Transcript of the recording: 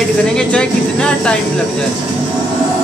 करेंगे चाहे कितना टाइम लग जाए।